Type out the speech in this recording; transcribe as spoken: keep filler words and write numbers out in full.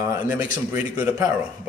Uh, and they make some really good apparel.